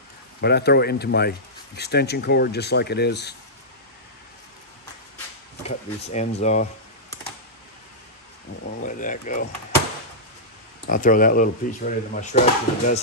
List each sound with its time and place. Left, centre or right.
0.4 s speech: left
5.6 s speech: centre
8.8 s speech: centre
10.9 s speech: left